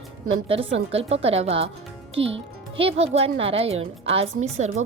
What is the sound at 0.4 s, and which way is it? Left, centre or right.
Speech, right.